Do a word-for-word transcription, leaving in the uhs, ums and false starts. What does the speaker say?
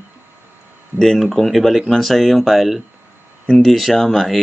Then kung ibalik man sa'yo yung file, hindi siya mai.